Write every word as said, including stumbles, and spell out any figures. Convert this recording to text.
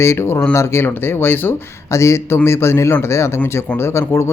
Wait రెండున్నర కేజీలు ఉంటుంది. వయసు అది తొమ్మిది పది నెలలు ఉంటుంది, అంతకుమించి ఎక్కువ ఉండదు. కానీ కోడి.